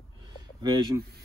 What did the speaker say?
version.